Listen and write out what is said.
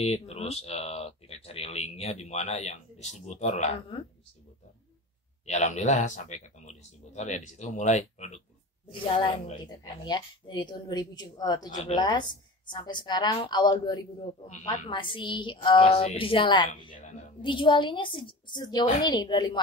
Terus kita cari linknya di mana yang distributor lah, distributor. Ya alhamdulillah sampai ketemu distributor ya, di situ mulai produk berjalan gitu kan ya, dari tahun 2017 sampai sekarang awal 2024 masih berjalan. Dijualinnya sejauh ini nih udah 5